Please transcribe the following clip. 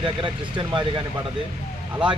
దగ్గర క్రిస్టియన్ మాదిగ అని పడ్డది. అలాగే.